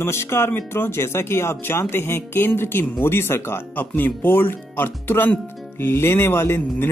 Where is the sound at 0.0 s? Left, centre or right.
Left.